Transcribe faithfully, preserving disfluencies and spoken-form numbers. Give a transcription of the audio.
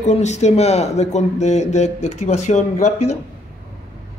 Con un sistema de, de, de, de activación rápida.